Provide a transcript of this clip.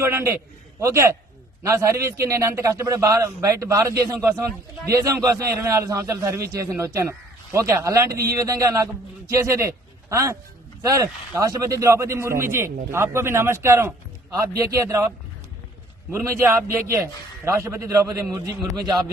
చూడండి. ఓకే, నా సర్వీస్ కి నేను ఎంత కష్టపడి బయట భారతదేశం కోసం, దేశం కోసం 24 సంవత్సరాలు సర్వీస్ చేసి వచ్చాను. ఓకే, అలాంటిది ఈ విధంగా నాకు చేసేది. సార్, राष्ट्रपति द्रौपदी मुर्मू जी, आपको भी नमस्कार। आप देखिए, मुर्मू जी, आप देखिए, राष्ट्रपति द्रौपदी मुर्मू जी, आप।